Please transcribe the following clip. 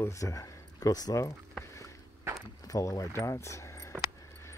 Is to go slow, follow white dots.